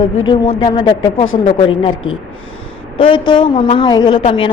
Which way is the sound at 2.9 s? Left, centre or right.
Left.